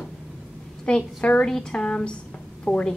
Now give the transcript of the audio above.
Think 30 times 40.